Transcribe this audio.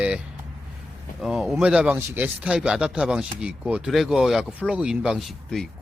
오메다 방식, S타입 아답터 방식이 있고, 드래거 약간 plug in 방식도 있고.